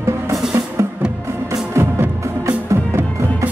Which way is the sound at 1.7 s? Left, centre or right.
Right.